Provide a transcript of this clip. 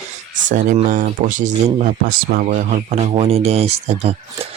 4 মাহ 25 দিন বা 5 মাহ বয়সৰ পৰা কণী দিয়া ষ্টাৰ্ট হয়।